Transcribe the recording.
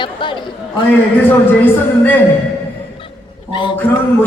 아, 예, 그래서 이제 했었는데, 그런.